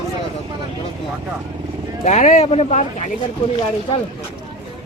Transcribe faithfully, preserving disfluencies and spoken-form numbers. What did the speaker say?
अरे अपने पास खाली कर पूरी गाड़ी चल।